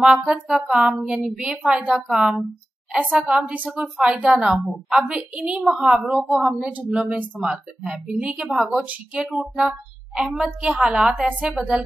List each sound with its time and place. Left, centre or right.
0.0 s a woman's voice: centre
6.9 s a woman's voice: centre